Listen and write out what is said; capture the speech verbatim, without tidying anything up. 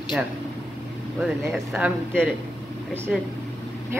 Yeah. Well, the last time we did it, I said,